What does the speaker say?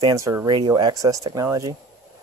Stands for Radio Access Technology.